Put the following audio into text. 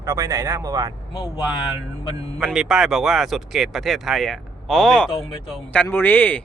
เราไปไหนนะเมื่อวาน เมื่อวานมัน มันมีป้ายบอกว่าสุดเขตประเทศไทยอ่ะอ๋อ ไปตรงไปตรง จันทบุรี